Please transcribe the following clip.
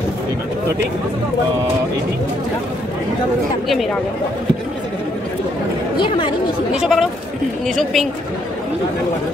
30, 80। ये मेरा आ गया। ये हमारी निशु। निशु पकड़ो, निशु पिंक।